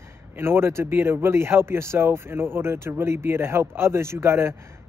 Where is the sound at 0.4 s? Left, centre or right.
Right.